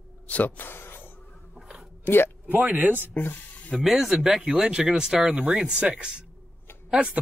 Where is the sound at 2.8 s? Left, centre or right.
Right.